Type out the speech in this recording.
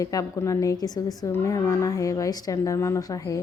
কাপগুনা নেই, কিছু কিছু মেহমান আহে বা স্ট্যান্ডার্ড মানুষ আহে।